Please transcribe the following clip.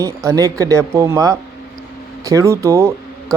અનેક ડેપોમાં ખેડૂતો.